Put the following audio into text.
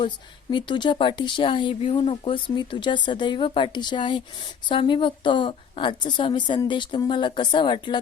मी तुझ्या पाठीशी आहे, भिवू नकोस, मी तुझ्या सदैव पाठीशी आहे. स्वामी भक्त, आजचा स्वामी संदेश तुम्हाला कसा वाटला?